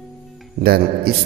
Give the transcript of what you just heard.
Dan.